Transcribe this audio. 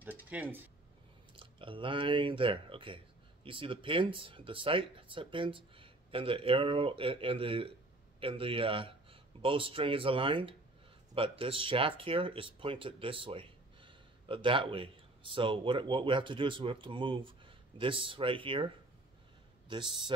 The pins align there. Okay, you see the pins, the sight pins, and the arrow and the bowstring is aligned, but this shaft here is pointed this way, that way. So what we have to do is we have to move this right here, this.